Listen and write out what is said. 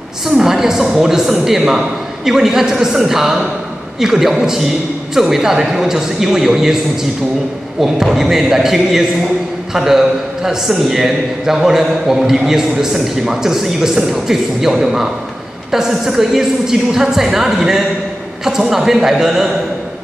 圣母玛利亚是活的圣殿嘛？因为你看这个圣堂，一个了不起、最伟大的地方，就是因为有耶稣基督，我们到里面来听耶稣他的圣言，然后呢，我们领耶稣的圣体嘛，这个是一个圣堂最主要的嘛。但是这个耶稣基督他在哪里呢？他从哪边来的呢？